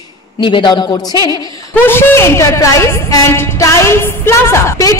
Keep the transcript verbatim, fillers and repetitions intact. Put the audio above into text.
নিবেদন করছেন খুশি enterprise and tiles plaza.